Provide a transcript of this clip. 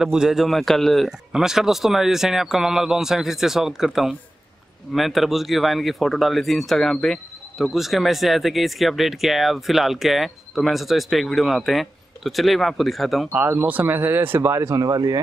तरबूज है जो मैं कल। नमस्कार दोस्तों, मैं विजय सैनी आपका मामा बोनसाई में फिर से स्वागत करता हूँ। मैं तरबूज की वाइन की फ़ोटो डाली थी इंस्टाग्राम पे, तो कुछ के मैसेज आए थे कि इसकी अपडेट क्या है, अब फ़िलहाल क्या है, तो मैंने सोचा इस पर एक वीडियो बनाते हैं। तो चलिए मैं आपको दिखाता हूँ। आज मौसम ऐसा है जैसे बारिश होने वाली है।